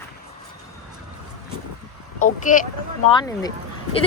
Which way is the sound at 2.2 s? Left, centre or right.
Left.